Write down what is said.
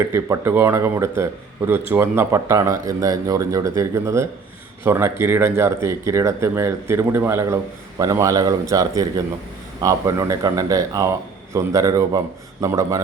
കെട്ടി പട്ടുകോണകമെടുത്ത് ഒരു ചുവന്ന പട്ടാണ് എന്ന് ഞൊറിഞ്ഞെടുത്തിരിക്കുന്നത്. സ്വർണ്ണ കിരീടം ചാർത്തി കിരീടത്തിന്മേൽ തിരുമുടിമാലകളും വനമാലകളും ചാർത്തിയിരിക്കുന്നു. ആ പൊന്നുണ്ണിക്കണ്ണന്റെ ആ സുന്ദരരൂപം നമ്മുടെ.